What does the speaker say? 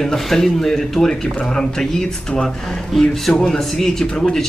Нафталінної риторики про грантоїдство і всього на світі, приводячи.